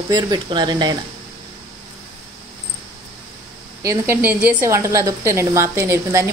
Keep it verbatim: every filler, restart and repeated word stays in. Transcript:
పేరు పెట్టుకున్నారండి ఆయన. ఎందుకంటే నేను చేసే వంటలు అదొకటేనండి మా అత్తయ్య నేర్పింది. అన్ని.